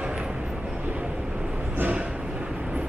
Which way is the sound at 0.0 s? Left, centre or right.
Centre.